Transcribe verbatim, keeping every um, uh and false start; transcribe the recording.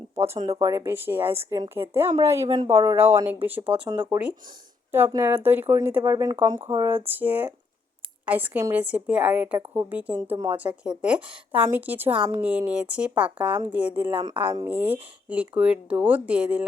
পছন্দ করে বেশি আইসক্রিম খেতে। আমরা ইভেন বড়রাও অনেক বেশি পছন্দ করি। তো আপনারা তৈরি করে নিতে পারবেন কম খরচে ice cream recipe, আর এটা খুবই কিন্তু মজা খেতে। তা আমি কিছু আম নিয়ে নিয়েছি, পাকা আম দিয়ে দিলাম আমি লিকুইড দুধ দিয়ে দিলাম।